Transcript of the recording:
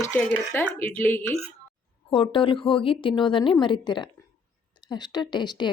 ಟೇಸ್ಟಿಯಾಗಿರುತ್ತೆ ಇಡ್ಲಿಗೆ. ಹೋಟೆಲ್ಗೆ ಹೋಗಿ ತಿನ್ನೋದನ್ನೇ ಮರಿತೀರ, ಅಷ್ಟು ಟೇಸ್ಟಿಯಾಗಿ.